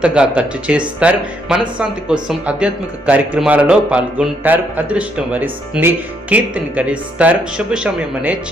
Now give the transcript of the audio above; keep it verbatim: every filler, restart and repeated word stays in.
ఖర్చు చేస్తారు. మనశ్శాంతి కోసం ఆధ్యాత్మిక కార్యక్రమాలలో పాల్గొంటారు. అదృష్టం వరిస్తుంది. కీర్తిని గడిస్తారు. శుభ సమయం అనే.